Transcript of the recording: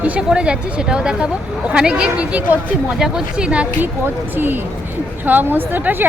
কিসে করে যাচ্ছি সেটাও দেখাবো, ওখানে গিয়ে কি কি করছি, মজা করছি না কি করছি, সমস্তটা।